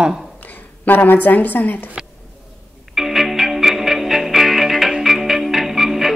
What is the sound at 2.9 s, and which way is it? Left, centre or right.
Music, centre.